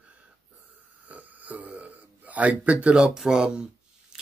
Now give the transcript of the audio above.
I picked it up from